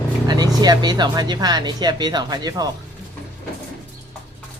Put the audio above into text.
อันนี้เชียร์ปี 2025อันนี้เชียร์ปี 2026